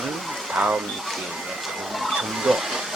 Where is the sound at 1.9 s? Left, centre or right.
Centre.